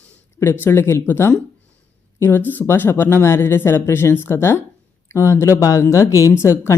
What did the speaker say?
ఇప్పుడు ఎపిసోడ్లోకి వెళ్ళిపోతాం. ఈరోజు Subhash Aparna marriage day celebrations కదా, అందులో భాగంగా గేమ్స్.